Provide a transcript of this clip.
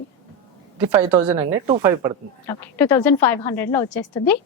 ఇది 5000 అండి, 25 పడుతుంది. ఓకే, 2500లో వచ్చేస్తుంది.